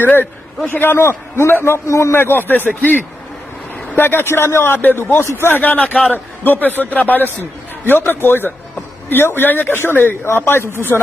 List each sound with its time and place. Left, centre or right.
0.0 s speech: left
1.0 s a man's voice: left
1.6 s a man's voice: left
2.1 s speech: left
3.9 s a man's voice: left
5.5 s a man's voice: left
10.2 s speech: left